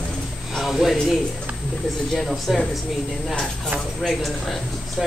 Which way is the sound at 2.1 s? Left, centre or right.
Centre.